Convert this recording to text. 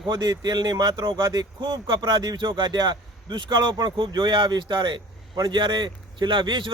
ખોદી, તેલની માત્રો ખાધી, ખૂબ કપરા દિવસો કાઢ્યા, દુષ્કાળો પણ ખૂબ જોયા આ વિસ્તારે. પણ જ્યારે છેલ્લા 20